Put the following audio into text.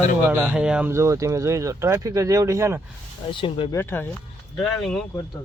વાળા હે. આમ જુઓ તમે, જોઈ જો, ટ્રાફિક જ એવડી છે ને. અશ્વિનભાઈ બેઠા છે, ડ્રાઇવિંગ હું કરતો.